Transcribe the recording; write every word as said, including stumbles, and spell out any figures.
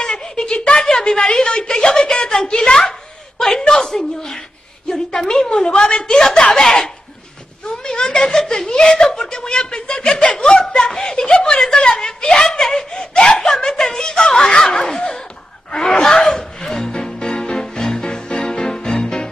Y quitarle a mi marido y que yo me quede tranquila? Pues no, señor. Y ahorita mismo le voy a advertir otra vez. No me andes deteniendo porque voy a pensar que te gusta y que por eso la defiendes. ¡Déjame, te digo! ¡Ah! ¡Ah!